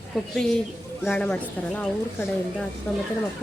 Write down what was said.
ಕೊಬ್ಬರಿ ಗಾಣ ಮಾಡಿಸ್ತಾರಲ್ಲ ಅವ್ರ ಕಡೆಯಿಂದ, ಅಥವಾ ಮತ್ತು ನಮ್ಮ ಅಪ್ಪ.